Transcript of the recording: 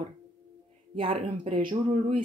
Iar împrejurul lui.